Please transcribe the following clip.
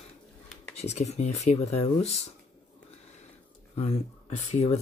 She's given me a few of those and a few of